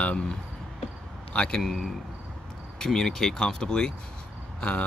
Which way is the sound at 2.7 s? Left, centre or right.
Centre.